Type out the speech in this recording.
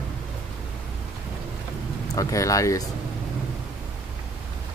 Okay, like this.